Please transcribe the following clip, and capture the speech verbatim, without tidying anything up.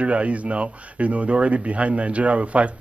Is now. You know, they're already behind Nigeria with five.